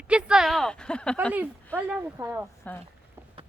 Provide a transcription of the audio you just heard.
죽겠어요. 빨리 빨리 하고 가요. 어.